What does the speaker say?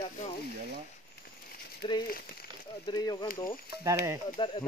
Dere, dere yogan do. Dare.